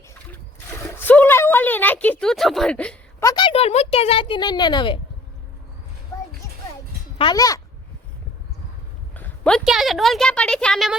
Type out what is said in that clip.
શું લઈ ઓલી નાખી તું તો પણ. પકડ ડોલ, મૂકે જાતી નન્યા હવે. હાલે, મૂક્યા છે. ડોલ ક્યાં પડી છે? આમે.